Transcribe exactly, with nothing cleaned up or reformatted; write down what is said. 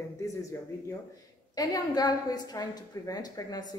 Then this is your video. Any young girl who is trying to prevent pregnancy.